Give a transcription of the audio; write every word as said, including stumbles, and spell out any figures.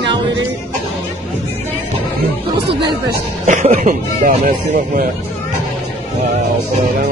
Или просто днес беше? Да, днес имахме а, определено.